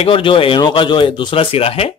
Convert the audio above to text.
और जो एड़ों का जो दूसरा सिरा है।